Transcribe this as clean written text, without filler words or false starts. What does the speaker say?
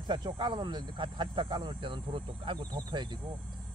쪽 깔아놓는, 같이 다 깔아놓을 때는 도로 또 깔고 덮어야 되고.